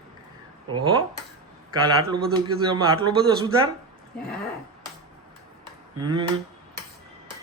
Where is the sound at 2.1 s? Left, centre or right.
Centre.